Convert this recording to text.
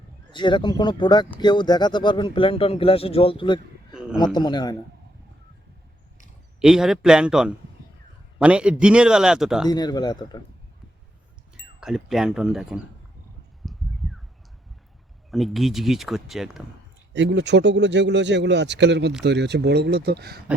যে এরকম কোনো প্রোডাক্ট কেউ দেখাতে পারবেন প্ল্যান্টন গ্লাসে জল তুলে, আমার তো মনে হয় না। এই হারে প্ল্যান্টন, মানে দিনের বেলা এতটা, দিনের বেলা এতটা। খালি প্ল্যান্টন দেখেন, মানে গিজ গিজ করছে একদম। এগুলো ছোটোগুলো যেগুলো আছে এগুলো আজকালের মধ্যে তৈরি হচ্ছে, বড়গুলো তো।